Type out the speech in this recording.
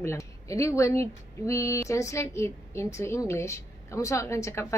Bilang. Jadi when we translate it into English, kamu selalu akan cakap.